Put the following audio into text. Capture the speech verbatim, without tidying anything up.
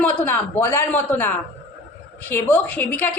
মতো না, বলার মতো না। সেবক সেবিকাকে।